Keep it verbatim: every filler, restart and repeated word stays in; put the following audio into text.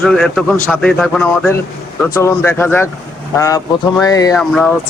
এতক্ষণ সাথেই থাকবেন আমাদের। তো চলুন দেখা যাক। প্রথমে আমরা।